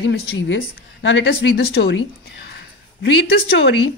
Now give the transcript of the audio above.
Mischievous. Now let us read the story. Read the story.